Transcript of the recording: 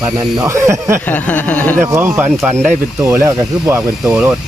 ปานนั้นเนาะ มีแต่ความฝัน ฝันได้เป็นโตแล้วก็คือบอกเป็นโตโลด